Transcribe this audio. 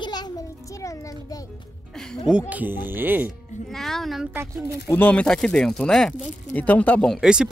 Guilherme, ele tirou o nome dele. O quê? Não, o nome tá aqui dentro. O nome tá aqui dentro, né? Então tá bom. Esse